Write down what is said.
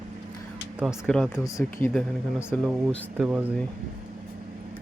তো আজকে রাতে হচ্ছে কি দেখেন, এখানে হচ্ছে উস্তে ভাজি।